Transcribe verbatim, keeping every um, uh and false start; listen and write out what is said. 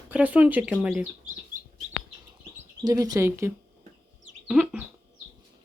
Красунчики малі. Дивіться, які. М.